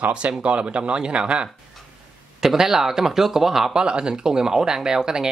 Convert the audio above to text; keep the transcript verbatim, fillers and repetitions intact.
Hộp xem coi là bên trong nó như thế nào ha. Thì mình thấy là cái mặt trước của vỏ hộp đó là in hình cái cô người mẫu đang đeo cái tai nghe.